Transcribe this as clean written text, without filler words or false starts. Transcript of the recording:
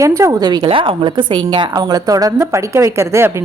என்ற உதவிகளை அவங்களுக்கு செய்யுங்க. அவங்கள தொடர்ந்து படிக்க வைக்கிறது அப்படின்னு.